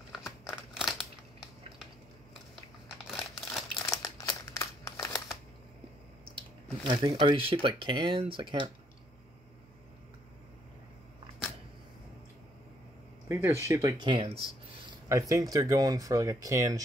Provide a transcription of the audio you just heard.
I think, are these shaped like cans? I can't. I think they're shaped like cans. I think they're going for like a can.